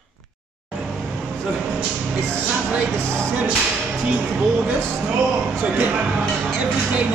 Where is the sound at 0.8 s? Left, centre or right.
Centre.